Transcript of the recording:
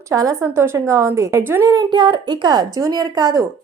చాలా సంతోషంగా ఉంది. జూనియర్ ఎన్టీఆర్ ఇక జూనియర్ కాదు.